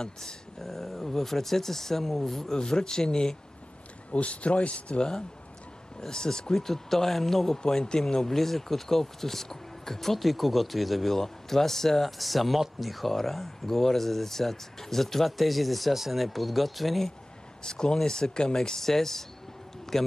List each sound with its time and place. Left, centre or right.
0.0 s speech: left
0.6 s speech: centre
2.5 s speech: left
4.1 s speech: left
5.9 s speech: left
6.5 s speech: centre
7.6 s speech: left
8.1 s speech: centre
11.1 s speech: centre
17.6 s speech: left
18.8 s speech: centre